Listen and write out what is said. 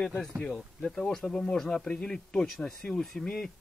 Я это сделал? Для того, чтобы можно определить точно силу семей.